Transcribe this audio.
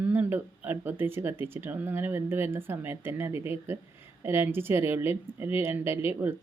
ഒന്നുണ്ട് അടുപ്പത്ത് വെച്ച് കത്തിച്ചിട്ട് ഒന്നിങ്ങനെ വെന്ത് വരുന്ന സമയത്ത് തന്നെ അതിലേക്ക് ഒരു 5 ചെറിയ ഉള്ളിയും ഒരു 2 അല്ലി.